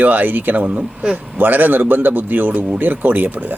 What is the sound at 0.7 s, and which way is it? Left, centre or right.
Speech, right.